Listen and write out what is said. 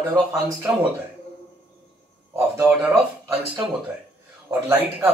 Order of angstrom होता है, of the order of angstrom होता है। और लाइट का